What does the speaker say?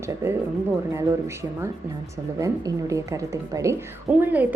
ரொம்ப ஒரு நல்ல ஒரு விஷயமா நான் சொல்லுவேன் என்னுடைய கருத்தின்படி. உங்களில்.